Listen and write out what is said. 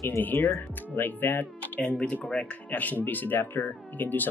In here, like that, and with the correct ActionBase adapter, you can do some